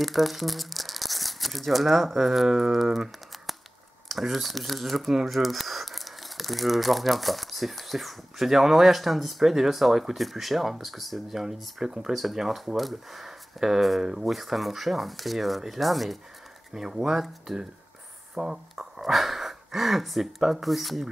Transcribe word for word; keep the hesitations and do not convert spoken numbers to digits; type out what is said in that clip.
Pas fini. Je veux dire, là, euh, je, je, je, je, je, j'en reviens pas. C'est fou. Je veux dire, on aurait acheté un display, déjà ça aurait coûté plus cher, hein, parce que ça devient, les displays complets, ça devient introuvable, euh, ou extrêmement cher. Et, euh, et là, mais, mais what the fuck? C'est pas possible.